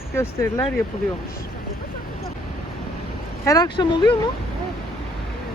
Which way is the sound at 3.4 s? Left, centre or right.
Centre.